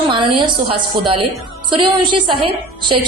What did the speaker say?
माननीय सुहास पुदाले, सूर्यवंशी साहेब,